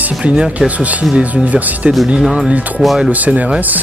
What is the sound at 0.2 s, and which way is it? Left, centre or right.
Speech, right.